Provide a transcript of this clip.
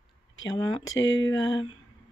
If y'all want to